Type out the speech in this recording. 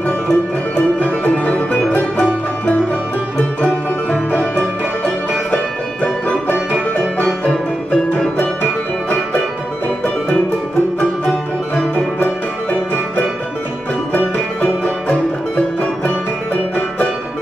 (no speech)